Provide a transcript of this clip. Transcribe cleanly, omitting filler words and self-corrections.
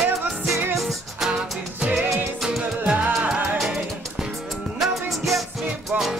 Ever since I've been chasing the light, and nothing gets me wrong.